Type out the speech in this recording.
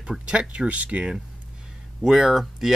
Protect your skin, where the